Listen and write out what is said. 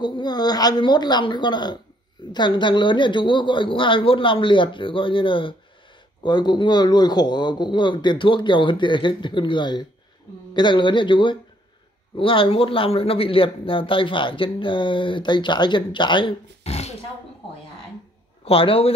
Cũng 21 năm đấy con ạ. Thằng thằng lớn nhà chú gọi cũng 21 năm liệt, coi như là coi cũng nuôi khổ, cũng tiền thuốc nhiều hơn tiền hơn người. Cái thằng lớn nhà chú ấy cũng 21 năm đấy, nó bị liệt tay phải chân tay trái chân trái. Về sau cũng khỏi hả anh? Khỏi đâu.